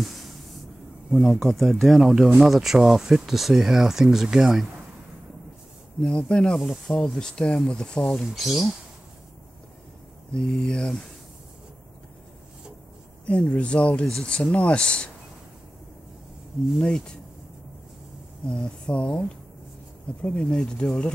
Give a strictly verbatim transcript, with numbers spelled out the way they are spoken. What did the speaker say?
When I've got that down, I'll do another trial fit to see how things are going. Now I've been able to fold this down with the folding tool. The um, end result is it's a nice, neat uh, fold. I probably need to do a little